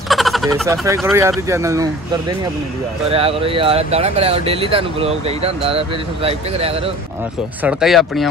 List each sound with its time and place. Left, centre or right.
0.1 s speech: centre
3.1 s speech: centre
7.6 s speech: centre